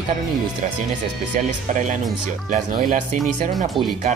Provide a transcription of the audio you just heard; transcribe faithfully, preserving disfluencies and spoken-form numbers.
Ilustraciones especiales para el anuncio. Las novelas se iniciaron a publicar.